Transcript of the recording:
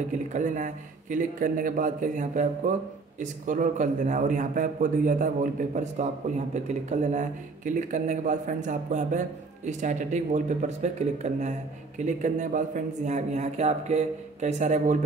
Click कर लेना है। क्लिक करने के बाद क्या यहाँ पे आपको स्क्रॉल कर देना है और यहाँ पे आपको दिख जाता है वॉलपेपर्स, तो आपको यहाँ पे क्लिक कर लेना है। क्लिक करने के बाद फ्रेंड्स आपको यहाँ पे स्टैटिक वॉलपेपर्स पे क्लिक करना है। क्लिक करने के बाद फ्रेंड्स यहाँ के आपके कई सारे वॉलपेपर।